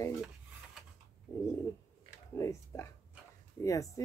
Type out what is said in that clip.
Y miren, ahí está. Y así.